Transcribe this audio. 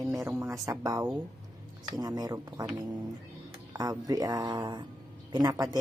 Merong mga sabaw kasi nga meron po kaming pinapade.